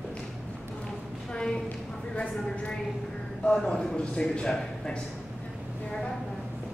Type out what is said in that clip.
Can I offer you guys another drink or? No, I think we'll just take the check. Thanks. Be right back then.